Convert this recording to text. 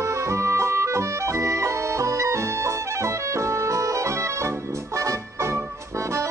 (no speech)